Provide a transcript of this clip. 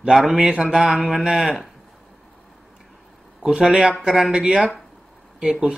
ධර්මයේ සඳහන් වන කුසලයක් කරන්න ගියත් ඒ